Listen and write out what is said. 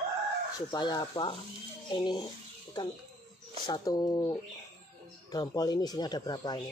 Supaya apa? Ini kan satu dompol ini isinya ada berapa ini?